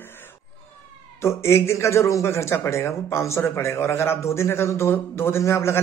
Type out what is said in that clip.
तो एक दिन का जो रूम का खर्चा पड़ेगा वो 500 रुपये पड़ेगा, और अगर आप 2 दिन रहते हो तो दो दिन में आप लगा।